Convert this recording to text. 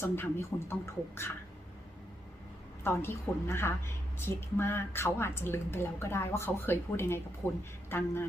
จนทำให้คุณต้องทุกข์ค่ะ ตอนที่คุณนะคะ คิดมากเขาอาจจะลืมไปแล้วก็ได้ว่าเขาเคยพูดยังไงกับคุณ ดังนั้น